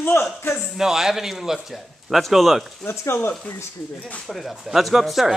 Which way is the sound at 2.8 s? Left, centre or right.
Left.